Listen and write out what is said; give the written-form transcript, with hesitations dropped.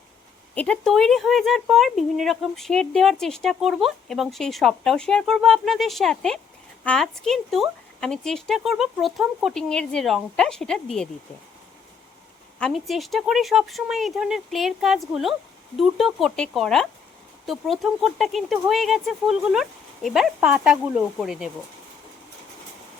এটা তৈরি হয়ে যাওয়ার পর বিভিন্ন রকম শেড দেওয়ার চেষ্টা করব এবং সেই সবটাও শেয়ার করব আপনাদের সাথে। আজ কিন্তু আমি চেষ্টা করব প্রথম কোটিংয়ের যে রঙটা সেটা দিয়ে দিতে। আমি চেষ্টা করি সবসময় এই ধরনের ক্লের কাজগুলো দুটো কোটে করা। তো প্রথম কোটটা কিন্তু হয়ে গেছে ফুলগুলোর, এবার পাতাগুলোও করে নেব।